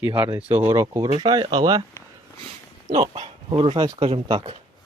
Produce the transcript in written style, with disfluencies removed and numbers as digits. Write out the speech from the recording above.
Який гарний цього року врожай, але, ну, врожай, скажімо так.